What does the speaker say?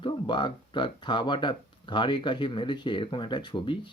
বাঘ তার থাবাটা ঘাড়ের কাছে মেরেছে, এরকম একটা ছবি।